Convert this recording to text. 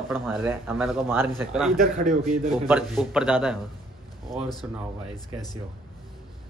थप्पड़ मार रहे हैं, अब मैं तो मार नहीं सकता ना। इधर खड़े हो गए, इधर ऊपर ऊपर ज्यादा है। और सुनाओ भाई, कैसे हो?